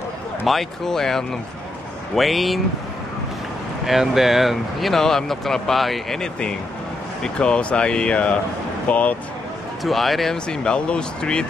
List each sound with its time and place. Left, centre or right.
0.5 s speech: centre
3.8 s speech: centre; by 9.1 s left
9.8 s speech: centre